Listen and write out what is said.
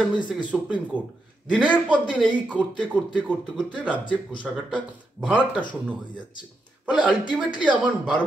Bench থেকে supreme court, দিনের পর দিন এই করতে করতে করতে করতে রাজ্যের কোষাগারটা ভাঁড়ারটা শূন্য হয়ে যাচ্ছে। ফলে আলটিমেটলি আমার বারবার।